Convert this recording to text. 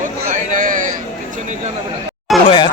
ও।